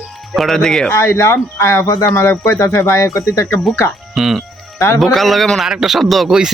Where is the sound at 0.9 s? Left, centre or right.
Left.